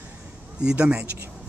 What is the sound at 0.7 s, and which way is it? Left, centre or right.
Speech, right.